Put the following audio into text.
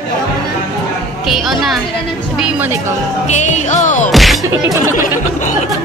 KO na. Sabihin mo, Nicole. KO!